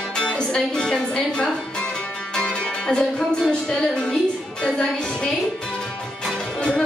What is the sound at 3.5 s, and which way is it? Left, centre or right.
Music, centre.